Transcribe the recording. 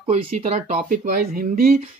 आपको इसी तरह टॉपिक वाइज हिंदी।